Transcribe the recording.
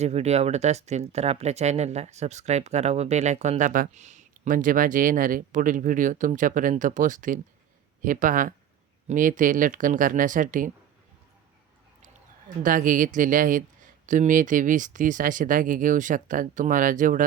Video आवडत असतील तर आपल्या चॅनलला सबस्क्राईब करा व बेल आयकॉन दाबा, म्हणजे माझे येणारे पुढील व्हिडिओ तुमच्यापर्यंत पोहोचतील. हे पहा, मी येथे लटकन करण्यासाठी धागे घेतलेले आहेत. तुम्ही येथे 20-30 असे धागे घेऊ शकता. तुम्हाला जेवढा.